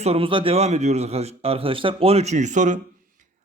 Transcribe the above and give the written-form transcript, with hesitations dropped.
Sorumuza devam ediyoruz arkadaşlar. 13. soru.